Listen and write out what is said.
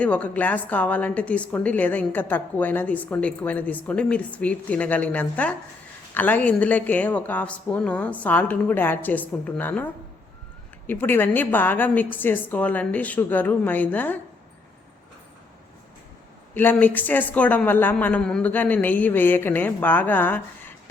ఒక గ్లాస్ కావాలంటే తీసుకోండి, లేదా ఇంకా తక్కువైనా తీసుకోండి, ఎక్కువైనా తీసుకోండి, మీరు స్వీట్ తినగలిగినంత. అలాగే ఇందులోకే ఒక హాఫ్ స్పూను సాల్ట్ను కూడా యాడ్ చేసుకుంటున్నాను. ఇప్పుడు ఇవన్నీ బాగా మిక్స్ చేసుకోవాలండి, షుగరు మైదా. ఇలా మిక్స్ చేసుకోవడం వల్ల మనం ముందుగానే నెయ్యి వేయకనే బాగా.